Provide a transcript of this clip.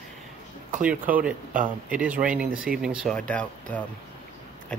Clear coat it. It is raining this evening, so I doubt.